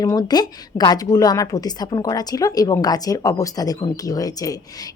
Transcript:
মধ্যে গাছগুলো আমার প্রতিস্থাপন করা ছিল এবং গাছের অবস্থা দেখুন কি হয়েছে।